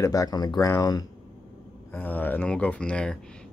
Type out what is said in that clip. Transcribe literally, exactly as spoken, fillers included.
Get it back on the ground, uh, and then we'll go from there.